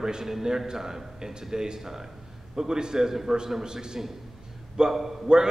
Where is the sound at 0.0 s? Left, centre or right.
Centre.